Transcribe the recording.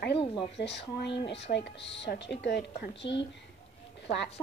I love this slime. It's like such a good crunchy flat slime.